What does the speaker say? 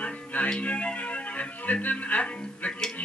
9, and sitting at the kitchen.